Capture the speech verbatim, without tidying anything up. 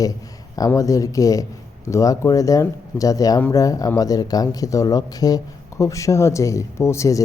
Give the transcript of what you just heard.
আমাদেরকে দোয়া করে দেন, যাতে আমরা আমাদের কাঙ্ক্ষিত লক্ষ্যে খুব সহজেই পৌঁছে যেতে।